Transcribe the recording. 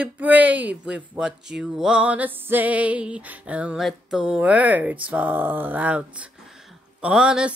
Brave with what you want to say and let the words fall out. On a